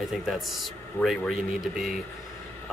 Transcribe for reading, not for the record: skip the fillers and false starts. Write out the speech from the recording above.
I think that's right where you need to be.